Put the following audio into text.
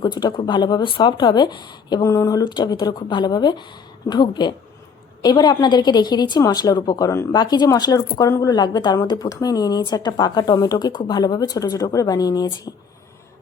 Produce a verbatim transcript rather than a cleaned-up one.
কচুটা খুব ভালোভাবে সফট হবে এবং নুন হলুদটা ভেতরে খুব ভালোভাবে ঢুকবে। এবারে আপনাদেরকে দেখিয়ে দিচ্ছি মশলার উপকরণ। বাকি যে মশলার উপকরণগুলো লাগবে তার মধ্যে প্রথমে নিয়ে নিয়েছি একটা পাকা টমেটোকে খুব ভালোভাবে ছোটো ছোটো করে বানিয়ে নিয়েছি।